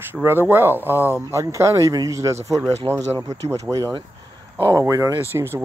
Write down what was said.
Rather well. I can kind of even use it as a footrest as long as I don't put too much weight on it. All my weight on it, it seems to work.